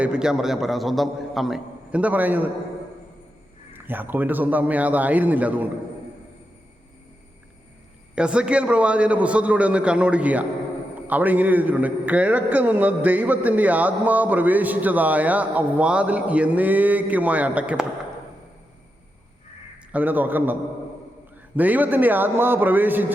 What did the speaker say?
ഏൽപ്പിക്കാൻ പറഞ്ഞാൽ പോരാ സ്വന്തം അമ്മ. എന്താ പറയുന്നത്? യാക്കോബിന്റെ സ്വന്തം അമ്മ അതായിരുന്നില്ല. അതുകൊണ്ട് എസെക്കിയേൽ പ്രവാചകന്റെ പുസ്തകത്തിലൂടെ ഒന്ന് കണ്ണോടിക്കുക. അവിടെ ഇങ്ങനെ എഴുതിയിട്ടുണ്ട്, കിഴക്ക് നിന്ന് ദൈവത്തിന്റെ ആത്മാവ് പ്രവേശിച്ചതായ വാതിൽ എന്നേക്കുമായി അടയ്ക്കപ്പെട്ടു. അതിനെ തുറക്കണ്ടെന്ന്. ദൈവത്തിന്റെ ആത്മാവ് പ്രവേശിച്ച